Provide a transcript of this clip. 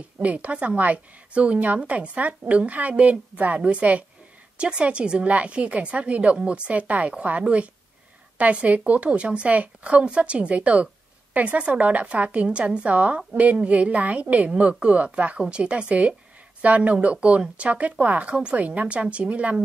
Để thoát ra ngoài, dù nhóm cảnh sát đứng hai bên và đuôi xe. Chiếc xe chỉ dừng lại khi cảnh sát huy động một xe tải khóa đuôi. Tài xế cố thủ trong xe, không xuất trình giấy tờ. Cảnh sát sau đó đã phá kính chắn gió bên ghế lái để mở cửa và khống chế tài xế. Do nồng độ cồn cho kết quả 0,595.